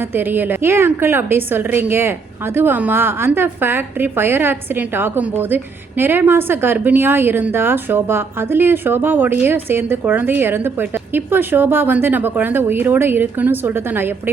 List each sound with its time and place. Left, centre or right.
0.1 s a woman's voice: right